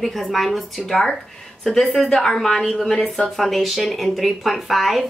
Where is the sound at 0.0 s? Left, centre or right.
Centre.